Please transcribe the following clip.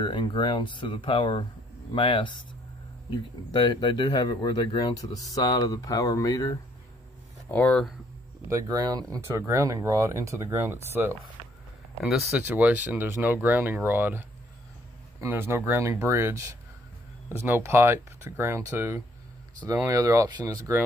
And grounds to the power mast. They do have it where they ground to the side of the power meter, or they ground into a grounding rod into the ground itself. In this situation, there's no grounding rod and there's no grounding bridge. There's no pipe to ground to. So the only other option is ground.